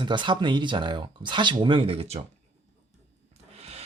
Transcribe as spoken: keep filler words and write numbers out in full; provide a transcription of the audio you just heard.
가 사분의 일이잖아요. 그럼 사십오 명이 되겠죠.